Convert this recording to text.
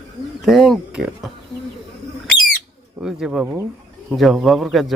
Thank you. ওই যে বাবু, যাও বাবুর কাছে।